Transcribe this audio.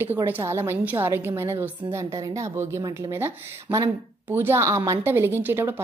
కూడా చాలా మంచి ఆరోగ్యమైనది వస్తుంది అంటారండి. ఆ భోగి మంటల మీద మనం పూజ ఆ మంట వెలిగించేటప్పుడు.